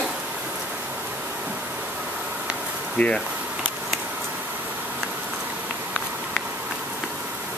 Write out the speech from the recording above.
Yeah.